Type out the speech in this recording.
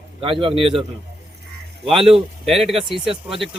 గాజువాక నియోజకవర్గంలో. వాళ్ళు డైరెక్ట్గా సిసిఎస్ ప్రాజెక్టు.